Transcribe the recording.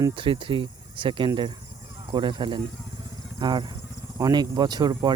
33 সেকেন্ডের করে ফেলেন। আর অনেক বছর পরে।